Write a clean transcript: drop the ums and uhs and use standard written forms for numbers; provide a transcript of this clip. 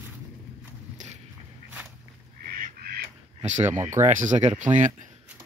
I still got more grasses I got to plant.